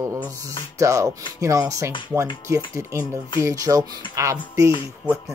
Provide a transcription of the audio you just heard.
Though, you know what I'm saying? One gifted individual, I be with.